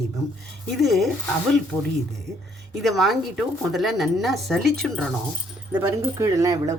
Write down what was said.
தீபம். இது அவல் பொரி. இதை வாங்கிட்டு முதல்ல நல்லா சலிச்சுன்றணும். இந்த பாருங்க, கீழெல்லாம் எவ்வளோ.